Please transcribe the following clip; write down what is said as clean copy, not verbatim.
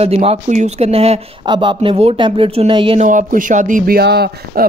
दिमाग को यूज़ करना है। अब आपने वो टेम्पलेट चुनना है, ये ना हो आपको शादी ब्याह।